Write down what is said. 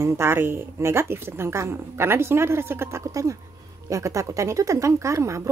Komentari negatif tentang kamu. Karena di sini ada rasa ketakutannya. Ya, ketakutan itu tentang karma, bro.